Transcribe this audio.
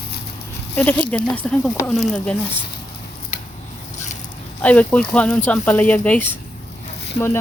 Ay, daghay ganas, daghan kog kuhanon nga ganas. Ay, wag ko'y kuhanon sa ampalaya, guys. Mo.